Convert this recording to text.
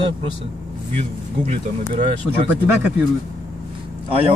Да, просто в гугле там набираешь. Ну что, под тебя копируют? А я.